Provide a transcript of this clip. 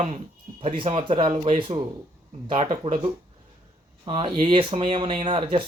10 సంవత్సరాల వయసు దాటకూడదు. ఏ ఏ సమయమునైనా.